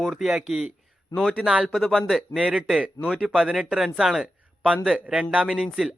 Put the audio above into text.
പൂർത്തിയാക്കി. 140 പന്ത് നേരിട്ട് 118 റൺസാണ് പന്ത് രണ്ടാം ഇന്നിംഗ്സിൽ.